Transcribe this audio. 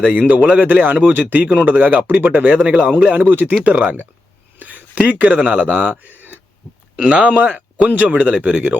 இந்த உலகத்திலே அனுபவிச்சு தீக்கணுன்றதுக்காக அப்படிப்பட்ட வேதனைகளை அவங்களே அனுபவிச்சு தீர்த்துறாங்க. தீக்கிறதுனால தான் நாம கொஞ்சம் விடுதலை பெறுகிறோம்.